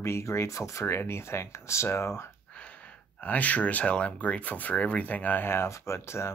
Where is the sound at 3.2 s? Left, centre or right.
Left.